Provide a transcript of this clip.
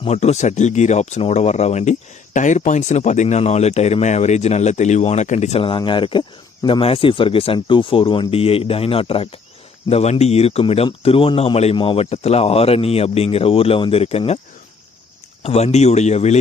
மற்றும் சட்டில் கீர் ஆப்ஷனோட வர்ற வண்டி. டயர் பாயிண்ட்ஸ்னு பார்த்தீங்கன்னா 4 டயருமே ஆவரேஜ் நல்ல தெளிவான கண்டிஷனில் தாங்க இருக்குது. இந்த Massey Ferguson 241 DI Dynatrac இந்த வண்டி இருக்கும் இடம் திருவண்ணாமலை மாவட்டத்தில் ஆரணி அப்படிங்கிற ஊரில் வந்து இருக்குங்க. வண்டியுடைய விலை